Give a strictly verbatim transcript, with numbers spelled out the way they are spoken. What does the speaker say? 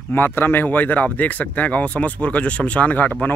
मात्रा में हुआ। इधर आप देख सकते हैं गांव समसपुर का जो शमशान घाट बना।